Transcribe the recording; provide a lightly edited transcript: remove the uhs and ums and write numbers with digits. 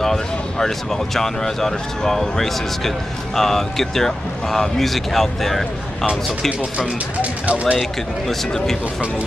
Artists of all genres, artists of all races could get their music out there. So people from LA could listen to people from